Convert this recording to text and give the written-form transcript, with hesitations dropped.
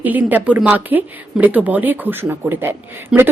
ইলিন দেববর্মাকে মৃত বলে ঘোষণা করে দেন। মৃত।